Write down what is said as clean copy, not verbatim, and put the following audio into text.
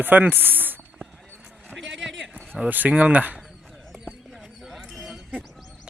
Defence, ஒரு சிங்கிள்ங்க.